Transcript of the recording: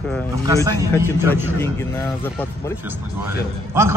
Не очень хотим тратить деньги на зарплату футболистов. Честно говоря.